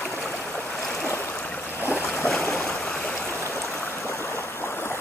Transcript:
(no speech)